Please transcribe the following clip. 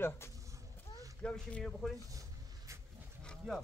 بیا بشین میوه بخوریم. بیا.